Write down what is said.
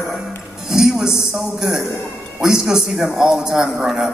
He was so good. We used to go see them all the time growing up.